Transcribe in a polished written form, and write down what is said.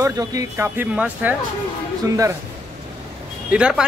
जो कि काफी मस्त है, सुंदर है। इधर पानी।